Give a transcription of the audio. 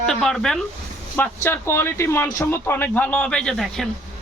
পারবেন। বাচ্চার কোয়ালিটি মানসম্মত অনেক ভালো হবে। এই যে দেখেন।